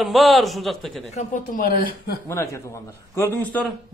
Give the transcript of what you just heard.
Баары ушул жакта экен. Компотум бар. Мынакей, туугандар. Көрдүңүздөр.